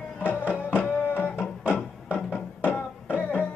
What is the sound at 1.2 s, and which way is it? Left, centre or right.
Music, left.